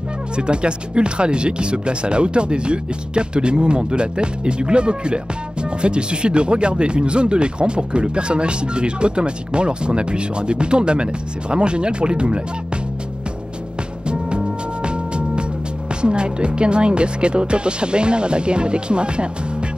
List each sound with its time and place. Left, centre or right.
0.4 s speech: right
14.0 s music: right
16.0 s speech: right